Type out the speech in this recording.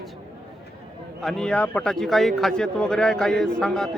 आणि या पटाची काही खासियत वगैरे आहे, काही सांगा.